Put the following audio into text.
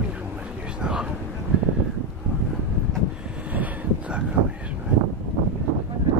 У нас есть, нахуй. Так, она есть, блядь.